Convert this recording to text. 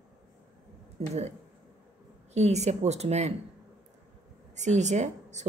இது he is a postman, she is a.